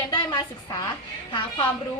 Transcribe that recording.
ได้มาศึกษาหาความรู้